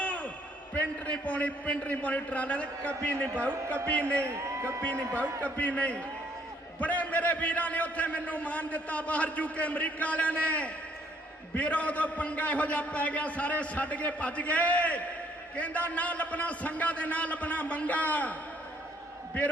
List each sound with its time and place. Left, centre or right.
0.0 s a sound: centre
0.7 s a man's voice: centre
4.3 s a man's voice: right
4.8 s a man's voice: centre